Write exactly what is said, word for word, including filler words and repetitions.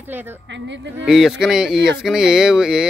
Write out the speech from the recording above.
లేదు. ఈ ఇసుకని ఈ ఇసుకని ఏ ఏ.